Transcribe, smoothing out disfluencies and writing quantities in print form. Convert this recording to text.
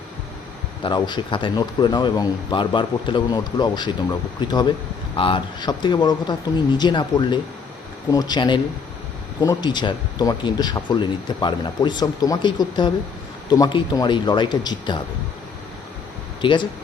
তারা অবশ্যই খাতায় নোট করে নাও এবং বারবার পড়তে লাগো নোটগুলো, অবশ্যই তোমরা উপকৃত হবে। আর সবথেকে বড় কথা, তুমি নিজে না পড়লে কোনো চ্যানেল, কোনো টিচার তোমাকে কিন্তু সাফল্য এনে দিতে পারবে না। পরিশ্রম তোমাকেই করতে হবে, তোমাকেই তোমার এই লড়াইটা জিততে হবে, ঠিক আছে?